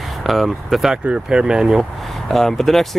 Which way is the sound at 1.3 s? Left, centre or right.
Centre.